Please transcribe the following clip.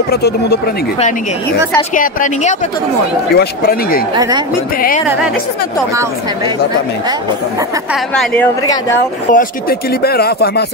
Pra todo mundo ou pra ninguém. Pra ninguém. E você acha que é pra ninguém ou pra todo mundo? Eu acho que pra ninguém. É, né? Libera, né? Deixa os meninos tomar os remédios. Exatamente, né? Exatamente. Valeu, obrigadão. Eu acho que tem que liberar a farmácia.